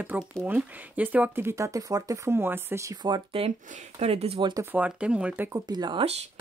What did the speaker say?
Propun. Este o activitate foarte frumoasă și care dezvoltă foarte mult pe copilași.